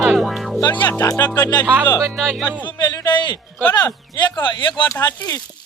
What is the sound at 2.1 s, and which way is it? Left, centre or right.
Speech, centre.